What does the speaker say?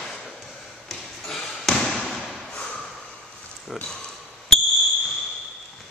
Good.